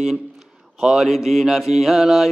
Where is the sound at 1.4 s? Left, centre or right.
Centre.